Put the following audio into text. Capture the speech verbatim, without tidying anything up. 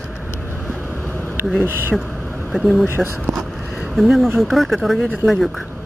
Вещи. Подниму сейчас. И мне нужен тролль, который едет на юг.